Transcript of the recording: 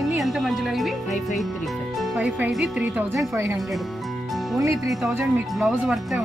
ఎంత మంచిలో ఇవి? 5535. 55 3500. ఓన్లీ 3000 మీకు బ్లౌజ్ వర్తే.